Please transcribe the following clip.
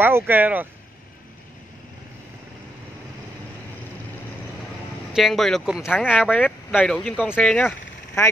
Quá ok rồi. Trang bị là cụm thắng ABS đầy đủ trên con xe nhá. Hai.